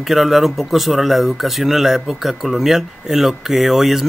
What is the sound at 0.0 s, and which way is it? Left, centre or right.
Speech, centre.